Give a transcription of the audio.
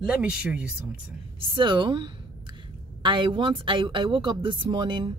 Let me show you something. So I woke up this morning.